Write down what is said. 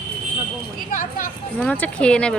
মনে হচ্ছে খেয়ে নেবে।